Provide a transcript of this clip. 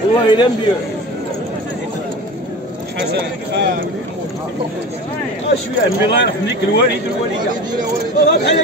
والله الا نبيع. حسن شوية عمي، الله يرحم لك الوالد والوالدة. بحال.